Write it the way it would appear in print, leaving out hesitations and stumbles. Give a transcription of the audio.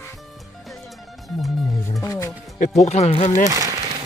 มันใหญ่เลย โอ้ ไปปลูกทางนั้นเนี่ย